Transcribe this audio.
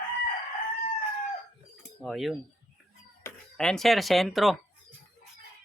Oh, yun. Ayan sir, sentro.